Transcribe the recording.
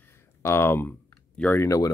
You already know what